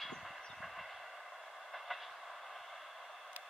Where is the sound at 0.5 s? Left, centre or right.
Centre.